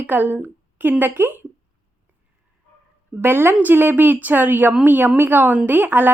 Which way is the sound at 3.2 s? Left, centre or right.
Right.